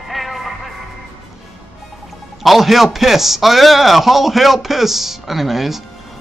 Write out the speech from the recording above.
All hail piss! Oh yeah! All hail piss! Anyways.